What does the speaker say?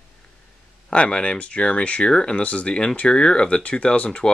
Hi, my name is Jeremy Shear, and this is the interior of the 2012